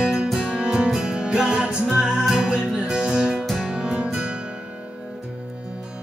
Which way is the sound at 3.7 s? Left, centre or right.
Centre.